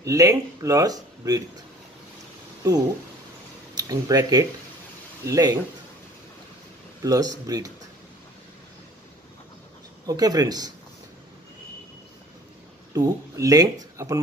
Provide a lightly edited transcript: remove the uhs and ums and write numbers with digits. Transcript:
Length plus breadth, 2 in bracket length plus breadth. Okay friends, 2 length आपण.